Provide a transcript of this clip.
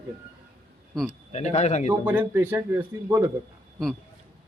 त्यांनी काय सांगितलं? तोपर्यंत पेशंट व्यवस्थित बोलत होता.